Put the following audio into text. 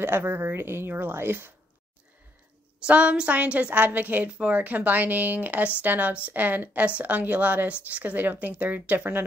Ever heard in your life. Some scientists advocate for combining S. stenops and S. ungulatus just because they don't think they're different